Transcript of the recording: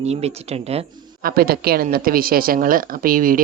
വെച്ചിട്ടുണ്ട്. അപ്പോൾ ഇതൊക്കെയാണ് ഇന്നത്തെ വിശേഷങ്ങൾ. അപ്പോൾ ഈ വീഡിയോ.